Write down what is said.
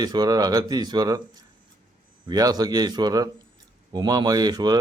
Agastheeswarar, Vyasakeswarar, Umamaheswarar.